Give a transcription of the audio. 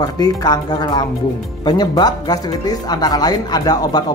Seperti kanker lambung. Penyebab gastritis antara lain ada obat-obatan.